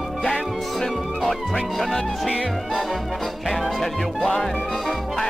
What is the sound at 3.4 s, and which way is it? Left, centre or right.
Speech, centre.